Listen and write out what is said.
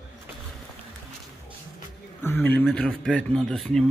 Миллиметров 5 надо снимать.